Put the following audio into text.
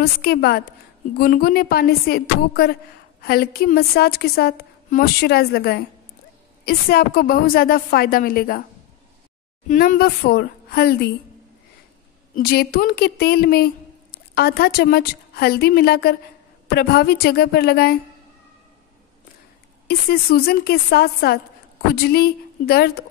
उसके बाद गुनगुने पानी से धोकर हल्की मसाज के साथ मॉइस्चराइज लगाएं। इससे आपको बहुत ज़्यादा फ़ायदा मिलेगा। नंबर 4, हल्दी। जैतून के तेल में आधा चम्मच हल्दी मिलाकर प्रभावित जगह पर लगाएं। इससे सूजन के साथ साथ खुजली, दर्द।